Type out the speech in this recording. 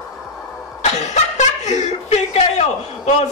Fica aí, ó. Ó,